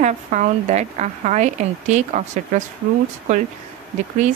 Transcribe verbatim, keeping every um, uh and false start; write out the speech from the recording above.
Have found that a high intake of citrus fruits could decrease.